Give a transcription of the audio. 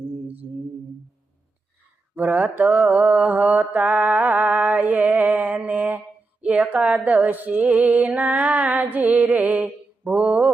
વ્રત હતા એને એકાદશીના જીરે.